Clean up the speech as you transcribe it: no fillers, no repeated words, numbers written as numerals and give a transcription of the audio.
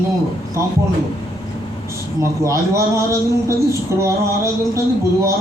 కాంపౌండ్లో మాకు ఆదివారం ఆరాధన ఉంటుంది, శుక్రవారం ఆరాధన ఉంటుంది, బుధవారం.